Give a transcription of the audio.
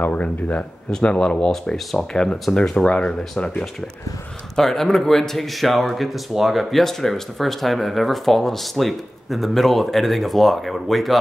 How we're going to do that. There's not a lot of wall space, it's all cabinets, and there's the router they set up yesterday. All right, I'm going to go in, take a shower, get this vlog up. Yesterday was the first time I've ever fallen asleep in the middle of editing a vlog. I would wake up.